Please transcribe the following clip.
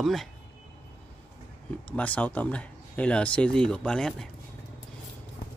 Này, 36 tấm đây. Đây là CG của pallet này.